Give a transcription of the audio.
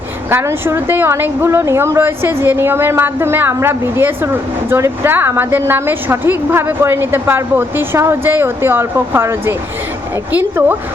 কারণ শুরুতেই অনেকগুলো নিয়ম রয়েছে, যে নিয়মের মাধ্যমে আমরা বিডিএস জরিপটা আমাদের নামে সঠিকভাবে করে নিতে পারবো অতি সহজেই, অতি অল্প খরচে। কিন্তু